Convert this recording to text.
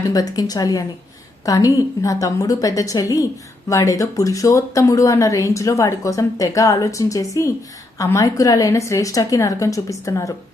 బతికించాలి అని. కానీ నా తమ్ముడు పెద్ద చెల్లి వాడేదో పురుషోత్తముడు అన్న రేంజ్లో వాడి కోసం తెగ ఆలోచించేసి అమాయకురాలైన శ్రేష్టకి నరకం చూపిస్తున్నారు.